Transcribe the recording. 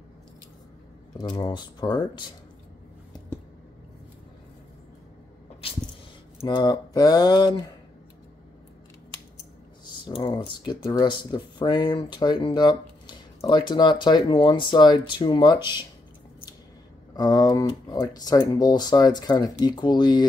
For the most part. Not bad. So let's get the rest of the frame tightened up. I like to not tighten one side too much. I like to tighten both sides kind of equally.